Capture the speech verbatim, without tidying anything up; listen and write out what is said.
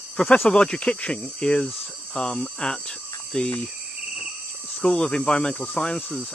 Professor Roger Kitching is um, at the School of Environmental Sciences.